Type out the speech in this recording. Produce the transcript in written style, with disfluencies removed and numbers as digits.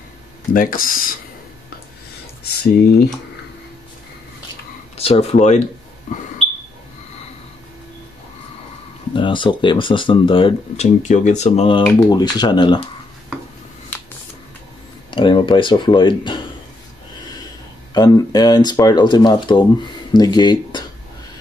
Next, si Sir Floyd. So, okay, mas na standard. Thank you again sa mga bulig sa channel. Ano yung price of Floyd. Inspired Ultimatum, Negate.